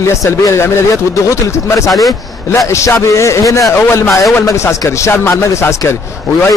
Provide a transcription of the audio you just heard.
اللي هي السلبية اللي بيعملها ديت والضغوط اللي بتتمارس عليه. لا، الشعب هنا هو اللي مع هو المجلس العسكري، الشعب مع المجلس العسكري ويؤيد.